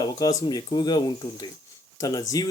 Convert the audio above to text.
అవకాశం ఎక్కువగా ఉంటుంది. తన జీవిత.